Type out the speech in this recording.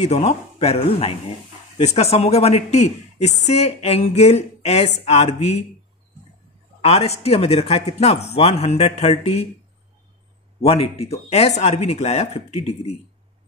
दोनों parallel line है, तो इसका सम हो गया 180। इससे angle SRB RST हमें दे रखा है कितना, 130 180, तो SRB निकलाया 50 डिग्री।